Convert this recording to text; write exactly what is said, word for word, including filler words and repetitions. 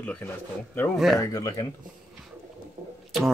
Looking Les Paul. They're all Yeah. very good looking. All